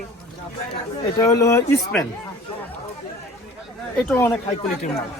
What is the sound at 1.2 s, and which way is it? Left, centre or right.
Speech, centre.